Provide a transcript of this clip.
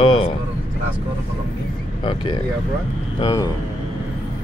Rajgarh Holongni. Okay. ইয়াৰ পৰা।